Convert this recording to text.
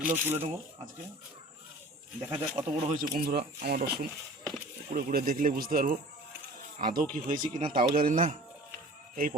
এগুলো তুলে নেবো আজকে। দেখা যাক কত বড় হয়েছে বন্ধুরা আমার রসুন। কুড়ে কুড়ে দেখলে বুঝতে পারবো আদৌ কি হয়েছে কিনা, তাও জানি না। এই।